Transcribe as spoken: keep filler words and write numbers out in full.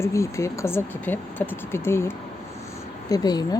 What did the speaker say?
Örgü ipi, kazak ipi, patik ipi değil. Bebe yünü.